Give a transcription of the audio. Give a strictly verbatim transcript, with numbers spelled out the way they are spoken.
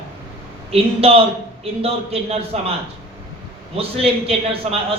इंदौर इंदौर किन्नर समाज, मुस्लिम किन्नर समाज.